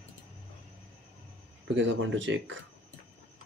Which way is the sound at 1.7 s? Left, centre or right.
Right.